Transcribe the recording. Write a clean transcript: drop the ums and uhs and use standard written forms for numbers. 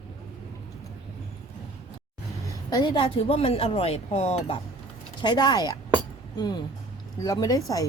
ปณิดาถือว่ามันอร่อยพอแบบใช้ได้อ่ะ เราไม่ได้ใส่